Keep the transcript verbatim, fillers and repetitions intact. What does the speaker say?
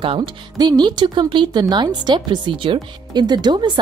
Account, they need to complete the nine-step procedure in the domicile.